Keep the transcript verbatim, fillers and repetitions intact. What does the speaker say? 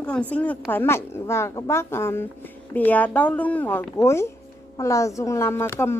Cường sinh lực khỏe mạnh và các bác um, bị đau lưng mỏi gối hoặc là dùng làm cầm.